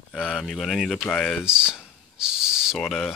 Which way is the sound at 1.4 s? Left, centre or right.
Centre.